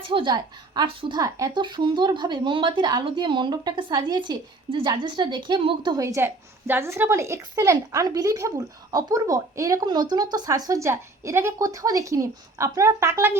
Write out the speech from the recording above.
কাছেও যায়। আর সুধা এত সুন্দরভাবে মোমবাতির আলো দিয়ে মণ্ডপটাকে সাজিয়েছে যে জাজেসরা দেখে মুগ্ধ হয়ে যায়। জাজেসরা বলে, এক্সেলেন্ট, আনবিলিভেবল, অপূর্ব, এইরকম নতুনত্ব সাজসজ্জা এর আগে কোথাও দেখিনি, আপনারা তাক লাগিয়ে।